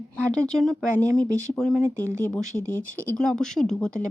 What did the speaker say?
ভাজার জন্য প্যানে আমি বেশি পরিমাণে তেল দিয়ে বসিয়ে দিয়েছি। এগুলো অবশ্যই ডুবো তেলে।